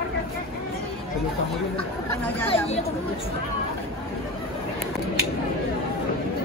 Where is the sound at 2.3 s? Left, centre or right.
Centre.